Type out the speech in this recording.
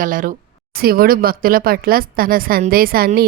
శివుడు భక్తుల పట్ల తన సందేశాన్ని.